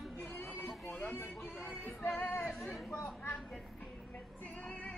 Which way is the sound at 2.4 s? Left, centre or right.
Centre.